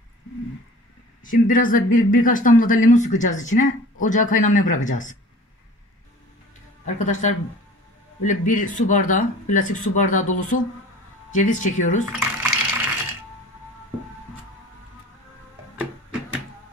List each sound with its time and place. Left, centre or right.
1.2 s speech: centre
7.0 s speech: centre
12.1 s a sound: centre